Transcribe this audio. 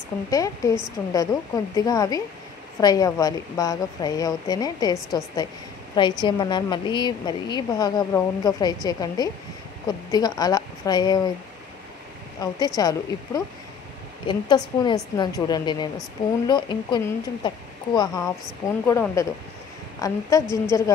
వేసుకుంటే టేస్ట్ ఉండదు. కొద్దిగా అవి ఫ్రై అవ్వాలి, బాగా ఫ్రై అవుతేనే టేస్ట్ వస్తాయి. ఫ్రై చేయమన్నారు, మళ్ళీ మరీ బాగా బ్రౌన్గా ఫ్రై చేయకండి, కొద్దిగా అలా ఫ్రై అవుతే చాలు. ఇప్పుడు ఎంత స్పూన్ వేస్తున్నాను చూడండి, నేను స్పూన్లో ఇంకొంచెం తక్కువ, హాఫ్ స్పూన్ కూడా ఉండదు అంత జింజర్.